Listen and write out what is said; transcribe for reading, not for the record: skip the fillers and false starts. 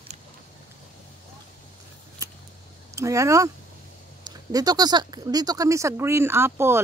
Ayan o. Dito kami sa Green Apple.